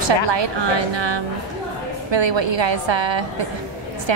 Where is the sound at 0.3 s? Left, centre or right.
Right.